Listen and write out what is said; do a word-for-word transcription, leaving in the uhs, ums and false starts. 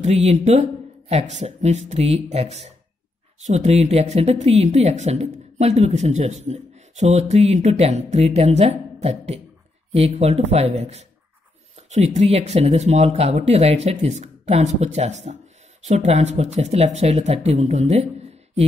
Three into x means three x. So three into x అంటే three into X అంటే multiplication చేస్తుంది. So three into ten, three ten జా thirty equal to five x. So ఈ three X అనేది small కాబట్టి right side తీసుకు transpose చేస్తాం. So transpose చేస్తే లెఫ్ట్ సైడ్లో థర్టీ ఉంటుంది.